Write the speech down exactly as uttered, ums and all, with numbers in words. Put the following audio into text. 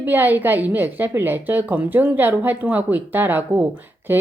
비아이가 이미 엑스알피 레저의 검증자로 활동하고 있다라고.